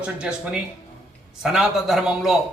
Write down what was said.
చేసుకుని సనాతన ధర్మంలో.